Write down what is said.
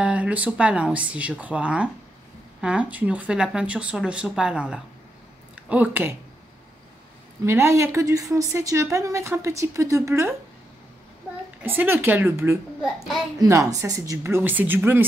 Le sopalin aussi, je crois. Hein? Hein? Tu nous refais de la peinture sur le sopalin, là. Ok. Mais là, il n'y a que du foncé. Tu veux pas nous mettre un petit peu de bleu? C'est lequel, le bleu? Non, ça, c'est du bleu. Oui, c'est du bleu, mais